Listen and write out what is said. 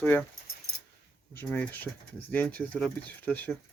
Możemy jeszcze zdjęcie zrobić w czasie.